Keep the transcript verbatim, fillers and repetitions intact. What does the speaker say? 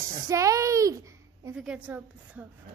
Sake! If it gets up.